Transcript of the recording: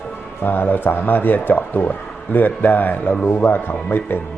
มาเราสามารถที่จะเจาะตรวจเลือดได้ เรารู้ว่าเขาไม่เป็น